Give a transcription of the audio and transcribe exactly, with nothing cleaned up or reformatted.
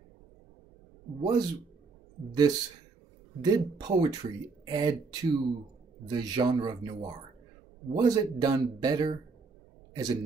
Was this, did poetry add to the genre of noir? Was it done better as a